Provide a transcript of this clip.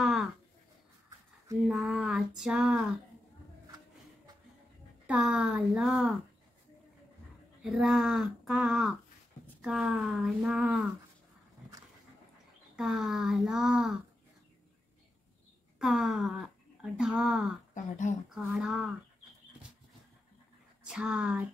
नाचा, ताला, राका, काना, काला, काढा, काढा, काढा, छाता.